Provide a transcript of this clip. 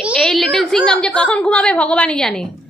এই লিটল সিংহাম যে কখন ঘুমাবে ভগবানই জানে।